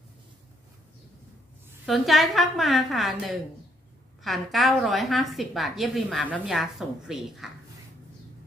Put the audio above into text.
สนใจทักมาค่ะ 1,950 บาทเย็บริมอาบน้ำยาส่งฟรีค่ะ